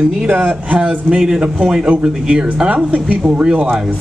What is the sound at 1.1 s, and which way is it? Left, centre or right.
Speech, centre.